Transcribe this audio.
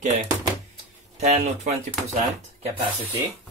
10 or 20% capacity.